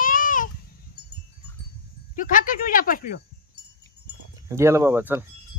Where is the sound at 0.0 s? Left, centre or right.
Left.